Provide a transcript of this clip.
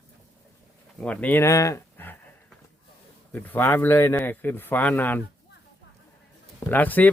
งวดนี้นะ ขึ้นฟ้าไปเลยนะ ขึ้นฟ้านาน หลักสิบ